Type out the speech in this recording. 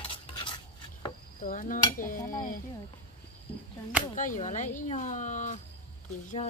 Tụi nó thì có vừa lấy ít nho chỉ do.